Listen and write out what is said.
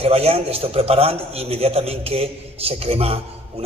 Treballant, esteu preparant i immediatament que se crema una.